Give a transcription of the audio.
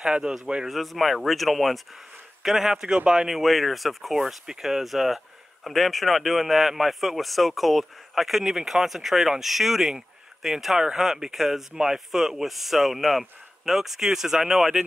Had those waders. Those are my original ones. Gonna have to go buy new waders, of course, because I'm damn sure not doing that. My foot was so cold, I couldn't even concentrate on shooting the entire hunt because my foot was so numb. No excuses. I know I didn't.